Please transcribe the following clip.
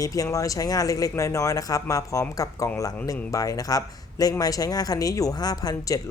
มีเพียงรอยใช้งานเล็กๆ น้อยๆนะครับ มาพร้อมกับกล่องหลัง 1 ใบนะครับ เลขไมล์ใช้งานคันนี้อยู่